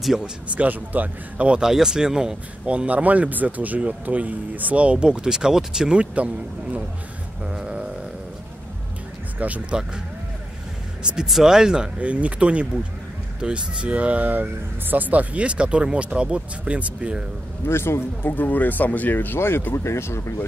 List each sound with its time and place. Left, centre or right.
0.0 s speech: centre
0.6 s speech: right
1.7 s speech: centre; by 4.9 s right
4.9 s speech: centre
6.1 s speech: right
7.4 s a sound: centre
9.4 s speech: right
11.2 s speech: centre
12.0 s speech: right
17.6 s a man's voice: left
18.3 s speech: left